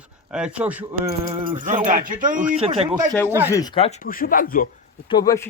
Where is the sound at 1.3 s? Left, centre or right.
Centre.